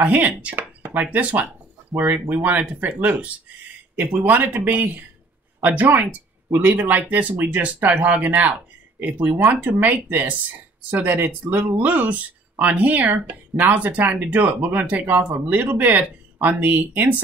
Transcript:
Hinge, like this one, where we want it to fit loose. If we want it to be a joint, we leave it like this and we just start hogging out. If we want to make this so that it's a little loose on here, now's the time to do it. We're going to take off a little bit on the inside.